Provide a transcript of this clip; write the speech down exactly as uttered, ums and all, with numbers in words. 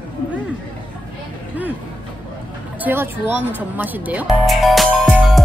음, 음. 제가 좋아하는 전맛인데요?